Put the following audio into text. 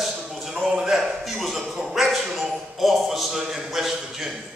And all of that. He was a correctional officer in West Virginia.